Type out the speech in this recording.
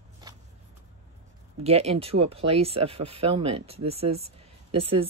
Get into a place of fulfillment. This is